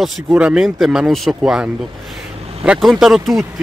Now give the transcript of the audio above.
Sicuramente, ma non so quando. Raccontano tutti.